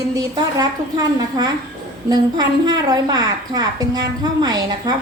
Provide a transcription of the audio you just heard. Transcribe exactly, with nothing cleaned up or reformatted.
ยินดีต้อนรับทุกท่านนะคะ หนึ่งพันห้าร้อย บาทค่ะ เป็นงานเข้าใหม่นะคะ